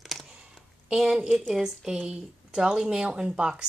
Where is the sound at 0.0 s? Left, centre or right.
Centre.